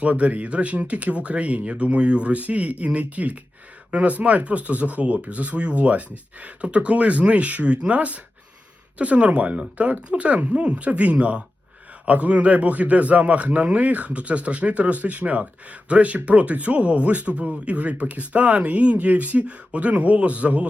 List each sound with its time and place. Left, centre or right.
0.0 s a man's voice: right